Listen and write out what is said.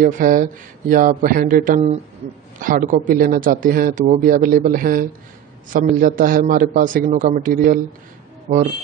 है या आप hand written hard copy लेना चाहते हैं तो वो भी अवेलेबल हैं। सब मिल जाता है हमारे पास इग्नू का मटेरियल। और।